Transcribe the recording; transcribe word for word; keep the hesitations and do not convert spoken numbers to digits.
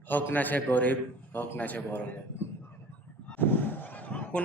হোক না সে গরিব, হোক না সে বড়লোক।